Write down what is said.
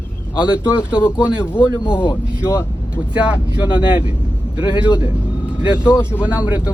Але той, хто виконує волю мого, що Отця, що на небі. Дорогі люди, для того, щоб нам врятувати.